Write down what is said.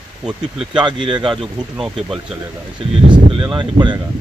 वो तिफ्ल क्या गिरेगा जो घुटनों के बल चलेगा, इसलिए रिस्क लेना ही पड़ेगा।